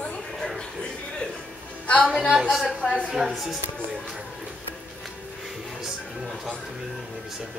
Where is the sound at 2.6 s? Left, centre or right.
Centre.